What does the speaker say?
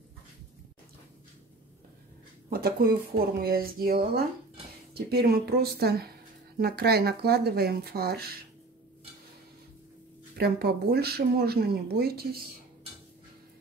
Вот такую форму я сделала. Теперь мы просто на край накладываем фарш. Прям побольше можно, не бойтесь.